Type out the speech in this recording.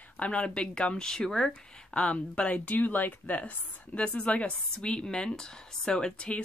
I'm not a big gum chewer, but I do like this. This is like a sweet mint, so it tastes